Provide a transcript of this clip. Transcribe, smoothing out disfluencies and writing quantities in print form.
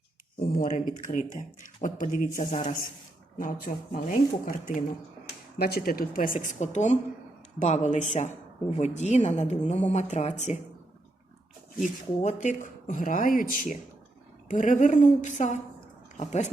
у море відкрите. От подивіться зараз на оцю маленьку картину. Бачите, тут песик з котом бавилися у воді на надувному матраці. І котик, граючи, перевернув пса, а пес